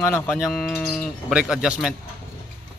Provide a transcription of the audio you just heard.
Ano, kanyang brake adjustment.